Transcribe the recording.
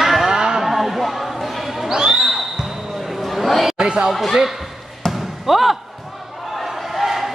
Sa opposite. Oh!